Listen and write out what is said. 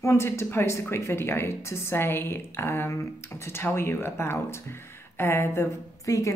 Wanted to post a quick video to say, to tell you about the vegan